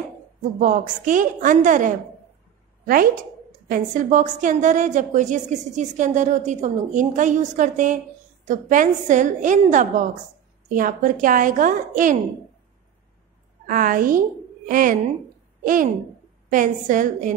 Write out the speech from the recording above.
वो बॉक्स के अंदर है, right. Pencil box के अंदर है। जब कोई चीज़ किसी चीज़ के अंदर होती है तो हम लोग इन का यूज़ करते हैं। तो pencil in the box, तो यहाँ पर क्या आएगा? In, I N, in, pencil in.